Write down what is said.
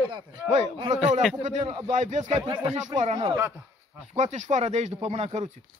Băi, flăcăule, apucă de... Ai vezi că ai priponit șfoara în ăla. Scoate șfoara de aici după mâna căruții.